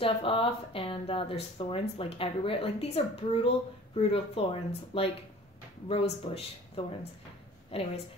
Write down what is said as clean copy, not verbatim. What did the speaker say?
Stuff off, and there's thorns like everywhere. Like these are brutal, brutal thorns, like rose bush thorns. Anyways,